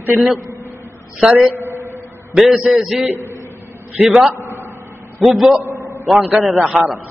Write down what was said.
Inni saree beeseesii riba gubboo waan kan irraa haaram.